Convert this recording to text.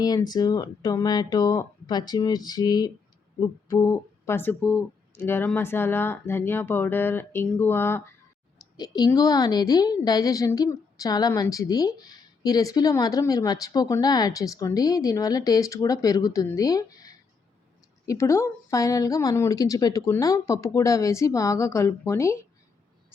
Onions, tomato, పచ్చిమిర్చి, ఉప్పు, పసుపు, గరం మసాలా, ధనియా పౌడర్, ఇంగువ. ఇంగువ అనేది డైజెషన్కి చాలా మంచిది. ఈ రెసిపీలో మాత్రం మీరు మర్చిపోకుండా యాడ్ చేసుకోండి. దీనివల్ల టేస్ట్ కూడా పెరుగుతుంది. ఇప్పుడు ఫైనల్గా మనం ఉడికించి పెట్టుకున్న పప్పు కూడా వేసి బాగా కలుపుకొని.